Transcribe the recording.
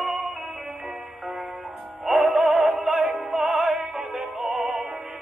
A love like mine is a